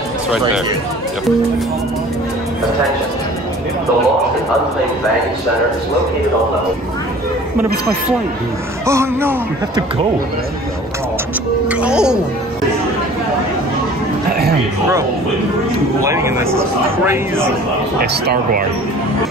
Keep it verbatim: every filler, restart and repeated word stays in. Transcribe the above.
It's right, right there. Here. Yep. Attention. The Lost and Unclaimed Baggage Center is located on level. I'm gonna miss my flight. Oh no! We have to go. Go! Bro, lighting in this is crazy. It's Star Guard.